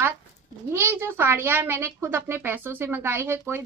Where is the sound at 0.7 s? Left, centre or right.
Right.